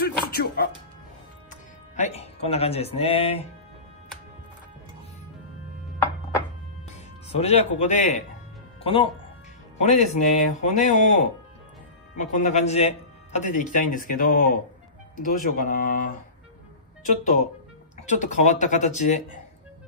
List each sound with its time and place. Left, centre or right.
0.0 s music: left
1.5 s speech: left
7.2 s a man's voice: centre